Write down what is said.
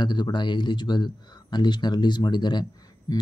ಕೂಡ eligible ಲಿಸ್ಟ್ನ release ಮಾಡಿದ್ದಾರೆ.